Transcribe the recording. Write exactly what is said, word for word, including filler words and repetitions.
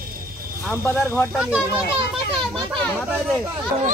আম পাতার ঘরটা নিয়ে মাথায় দে।